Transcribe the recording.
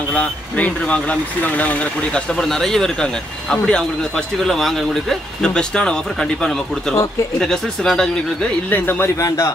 வாங்கலாம், கிரைண்டர் வாங்கலாம், மிக்ஸி வாங்கலாம் வாங்கக்கூடிய கஸ்டமர் நிறைய பேர் இருக்காங்க. அப்படி அவங்களுக்கு இந்த ஃபெஸ்டிவல்ல வாங்குறவங்களுக்கு இந்த பெஸ்ட்டான ஆஃபர் கண்டிப்பா நம்ம கொடுத்துருவோம். இந்த வெசல்ஸ் வேண்டாம் சொல்லிங்களுக்கு இல்ல இந்த மாதிரி வேண்டாம்.